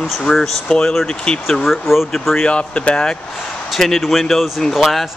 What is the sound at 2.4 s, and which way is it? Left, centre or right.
Speech, left.